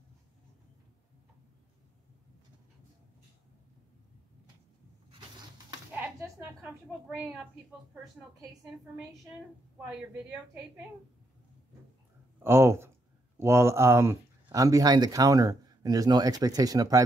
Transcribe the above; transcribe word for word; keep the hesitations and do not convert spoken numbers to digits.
Yeah, I'm just not comfortable bringing up people's personal case information while you're videotaping. Oh, well, um, I'm behind the counter and there's no expectation of privacy.